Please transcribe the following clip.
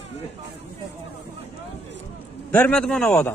Bermedim ona o adam.